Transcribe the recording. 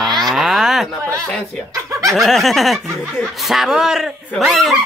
Ah. La presencia. Sabor.